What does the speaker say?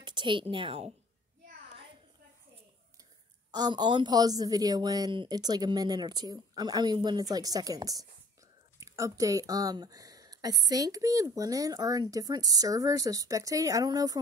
Spectate now. Yeah, I have to spectate. I'll unpause the video when it's like a minute or two. I mean, when it's like seconds. Update, I think me and Lennon are in different servers of spectating. I don't know if we're